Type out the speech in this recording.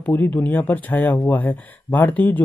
पूरी दुनिया पर छाया हुआ है। भारतीय।